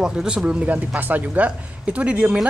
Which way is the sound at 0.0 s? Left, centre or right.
Centre.